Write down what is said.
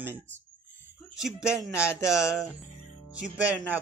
She better not